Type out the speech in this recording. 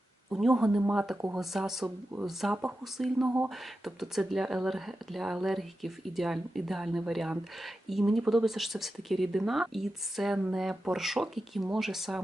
У нього нема такого запаху сильного, тобто це для алергіків ідеальний варіант. І мені подобається, що це все-таки рідина, і це не порошок, який може сам.